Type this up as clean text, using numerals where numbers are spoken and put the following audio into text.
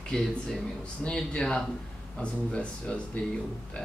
2z mínusz 4-jel, az u vessző az du per.